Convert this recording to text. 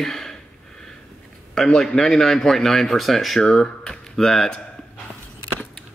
I'm like 99.9% sure that